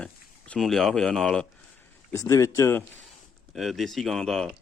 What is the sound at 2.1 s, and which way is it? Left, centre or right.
Speech, left.